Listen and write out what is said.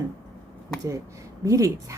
이제 미리.